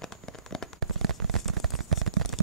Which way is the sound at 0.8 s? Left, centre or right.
Right.